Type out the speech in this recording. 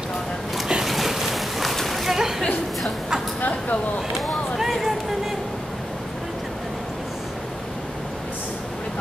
なんかもう疲れちゃったね。疲れちゃったね。よし、これか。